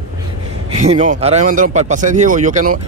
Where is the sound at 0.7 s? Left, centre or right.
Right.